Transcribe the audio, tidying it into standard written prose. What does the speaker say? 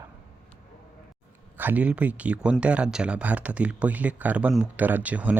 खालीलपैकी कोणत्या राज्याला भारतातील पहिले कार्बनमुक्त राज्य होण्याचा?